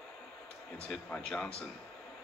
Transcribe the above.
It's hit by Johnson.